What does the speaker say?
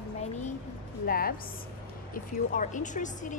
Many labs. If you are interested.